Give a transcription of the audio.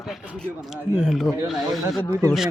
এই হলো প্রবেশ।